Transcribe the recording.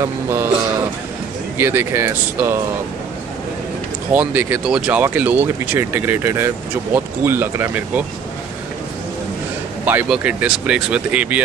हम ये देखें, हॉर्न देखें तो वो जावा के लोगों के पीछे इंटीग्रेटेड है, जो बहुत कूल लग रहा है मेरे को। बाइबर के disc brakes with ABS।